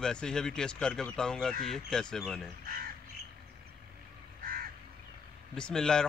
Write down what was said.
वैसे ही अभी टेस्ट करके बताऊंगा कि ये कैसे बने। बिस्मिल्लाह।